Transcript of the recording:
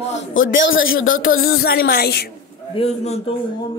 O Deus ajudou todos os animais. Deus mandou um homem.